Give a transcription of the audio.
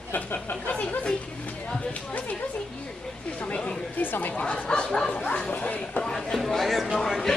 Goosey, goosey. Goosey, goosey. Please don't make me. Please don't make me. I have no idea.